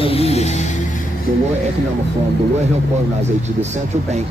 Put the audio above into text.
Leaders, the World Economic Forum, the World Health Organization, the Central Bank.